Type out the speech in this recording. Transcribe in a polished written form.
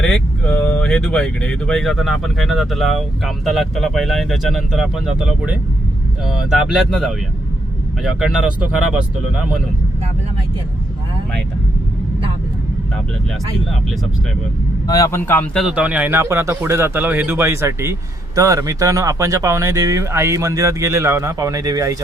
Direct हेदुबाईकडे. हेदुबाई जाताना आपण काही ना जाताला कामता लागताला पहिला आणि त्याच्यानंतर आपण जाताला पुढे दाबल्यात ना जाऊया. म्हणजे अकडना रस्तो खराब असतो ना म्हणून. दाबला माहिती आहे ना? माहित आहे. दाबला. दाबल्यातले असतील ना आपले सबस्क्रायबर. आपण कामत्यात होतो आणि आहे ना आपण आता पुढे जातालो हेदुबाईसाठी. तर मित्रांनो, आपण ज्या पावनाई देवी आई मंदिरात गेलेलो ना, पावनाई देवी आईच्या.